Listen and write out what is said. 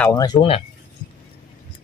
Đầu nó xuống nè.